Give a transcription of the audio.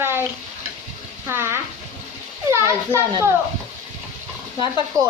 ไป หา ใส่เสื้อนั่นน่ะ ร้านตะโกะ